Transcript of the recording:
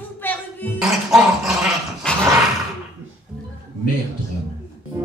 Père Ubu. Merdre.